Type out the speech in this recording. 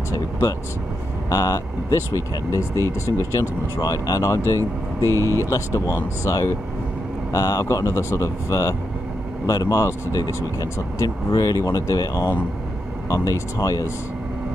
To. But this weekend is the Distinguished Gentleman's Ride, and I'm doing the Leicester one, so I've got another sort of load of miles to do this weekend, so I didn't really want to do it on these tyres.